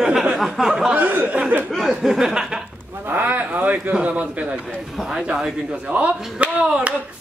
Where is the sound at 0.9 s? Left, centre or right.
Right.